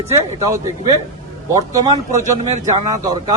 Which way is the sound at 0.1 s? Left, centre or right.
Centre.